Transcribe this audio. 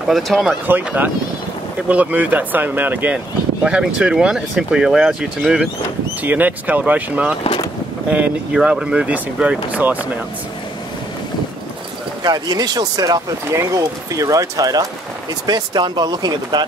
By the time I cleat that, it will have moved that same amount again. By having 2 to 1, it simply allows you to move it to your next calibration mark, and you're able to move this in very precise amounts. Okay, the initial setup of the angle for your rotator is best done by looking at the bat.